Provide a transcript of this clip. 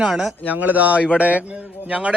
ആണ് ഞങ്ങളിതാ ഇവിടെ ഞങ്ങളുടെ.